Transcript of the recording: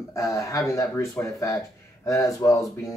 Having that Bruce Wayne effect, and then as well as being